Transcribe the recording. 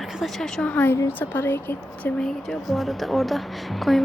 Arkadaşlar şu an Hayrunisa parayı getirmeye gidiyor. Bu arada orada koyun.